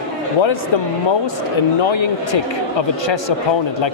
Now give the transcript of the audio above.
What is the most annoying tick of a chess opponent? Like